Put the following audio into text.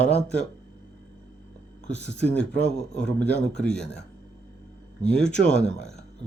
Гаранти конституційних прав громадян України. Нічого немає.